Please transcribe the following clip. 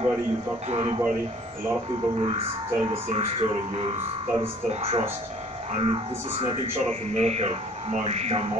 You talk to anybody, a lot of people will tell the same story. That is the trust. And this is nothing short of a miracle. My mom.